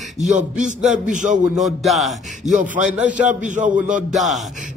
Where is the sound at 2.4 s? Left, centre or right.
Right.